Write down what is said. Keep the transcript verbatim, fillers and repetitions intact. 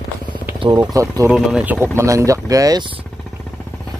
Turun turunannya cukup menanjak guys.